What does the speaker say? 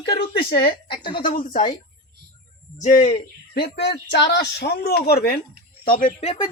উদ্দেশ্যে একটা কথা বলতে চাই যে পেঁপের চারা সংগ্রহ করবেন, তবে পেঁপে।